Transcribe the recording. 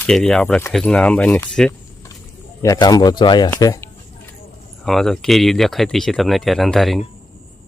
કેરી આપણા ઘરના આંબાની જ છે. એક આંબો તો આયા છે. આમાં તો કેરી દેખાતી છે તમને અત્યારે અંધારીની.